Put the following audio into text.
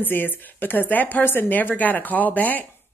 Is because that person never got a call back.